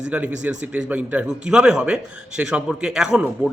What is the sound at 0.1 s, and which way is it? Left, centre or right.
A man's voice, right.